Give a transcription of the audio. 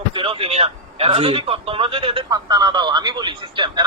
চিনি না। এরা যদি তোমরা যদি এদের পাত্তা না দাও, আমি বলি সিস্টেম।